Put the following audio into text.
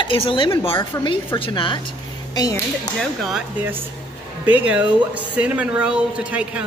Is a lemon bar for me for tonight. And Joe got this big O cinnamon roll to take home.